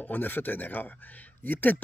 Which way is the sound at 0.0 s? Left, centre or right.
Left.